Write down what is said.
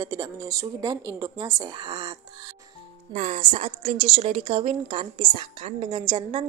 Tidak menyusui dan induknya sehat. Nah, saat kelinci sudah dikawinkan, pisahkan dengan jantan.